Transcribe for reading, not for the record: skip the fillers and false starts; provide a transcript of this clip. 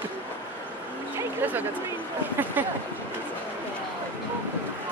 Das war ganz gut.